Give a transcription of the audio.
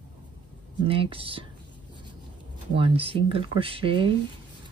Next, 1 single crochet.